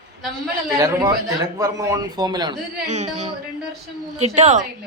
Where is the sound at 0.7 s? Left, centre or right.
Centre.